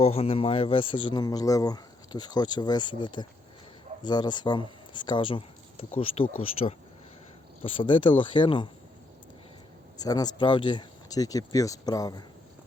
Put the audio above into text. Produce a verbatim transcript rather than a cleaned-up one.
Кого немає висаджено, можливо, хтось хоче висадити. Зараз вам скажу таку штуку, що посадити лохину — це насправді тільки пів справи.